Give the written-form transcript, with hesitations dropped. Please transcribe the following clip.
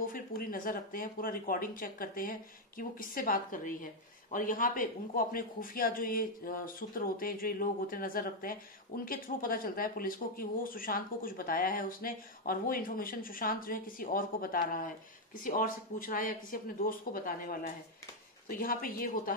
वो फिर पूरी नजर रखते हैं, पूरा रिकॉर्डिंग चेक करते हैं कि वो किससे बात कर रही है। और यहाँ पे उनको अपने खुफिया जो ये सूत्र होते हैं, जो ये लोग होते हैं, नजर रखते हैं, उनके थ्रू पता चलता है पुलिस को कि वो सुशांत को कुछ बताया है उसने, और वो इन्फॉर्मेशन सुशांत जो है किसी और को बता रहा है, किसी और से पूछ रहा है या किसी अपने दोस्त को बताने वाला है। तो यहाँ पे ये होता है।